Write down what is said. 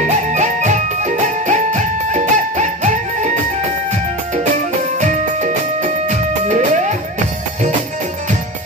(no speech)